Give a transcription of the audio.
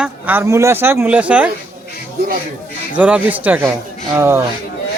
আর মূলা শাক, মূলা শাক জোড়া 20 টাকা। ও।